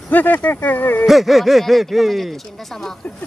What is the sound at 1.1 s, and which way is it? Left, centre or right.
Speech, centre.